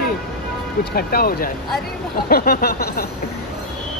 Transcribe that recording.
कुछ खट्टा हो जाए। अरे।